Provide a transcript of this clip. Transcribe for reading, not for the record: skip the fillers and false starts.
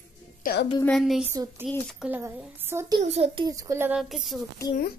तो अभी मैं नहीं सोती, इसको लगा सोती हूँ, इसको लगा के सोती हूँ।